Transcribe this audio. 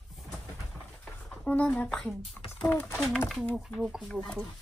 On en a pris beaucoup, beaucoup, beaucoup, beaucoup, beaucoup.